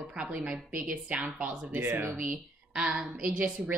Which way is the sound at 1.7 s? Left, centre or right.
Right.